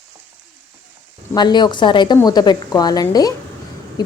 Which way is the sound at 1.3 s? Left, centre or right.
Centre.